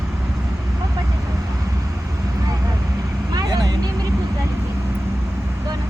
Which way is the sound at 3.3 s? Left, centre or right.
Right.